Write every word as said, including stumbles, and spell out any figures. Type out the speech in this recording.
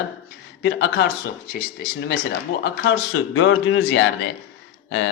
Bir akarsu çeşidi. Şimdi mesela bu akarsu gördüğünüz yerde